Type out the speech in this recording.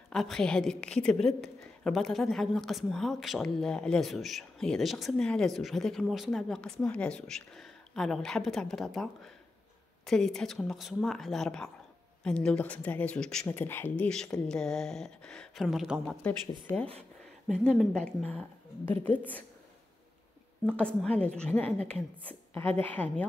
Après هذيك كي تبرد البطاطا نعاودو نقسموها كشغل على زوج، هي déjà قسمناها على زوج، وهذاك ال morceau نعاودو نقسموه على زوج. Alors الحبة تاع البطاطا تاليتها تكون مقسومة على 4، أنا الأولى قسمتها على زوج باش ما تنحليش في المرقه وما تطيبش بزاف. من هنا من بعد ما بردت نقسموها على زوج. هنا أنا كانت عادة حامية.